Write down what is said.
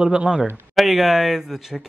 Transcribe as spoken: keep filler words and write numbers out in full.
Little bit longer. All right, you guys, the chicken.